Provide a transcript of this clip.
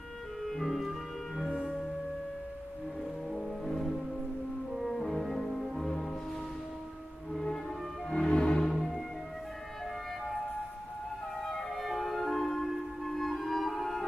(no speech)